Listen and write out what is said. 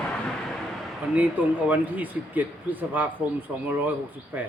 วันนี้ตรงกับวันที่ 17 พฤษภาคม 2568